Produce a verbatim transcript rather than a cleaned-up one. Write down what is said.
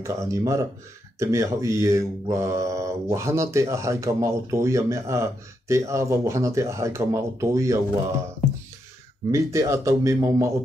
Ka animara te mea hoi e ua, ua hana te aha i ka maoto ia mea a te awa ua hana te aha i ka maoto ia ua mi te atau me mau.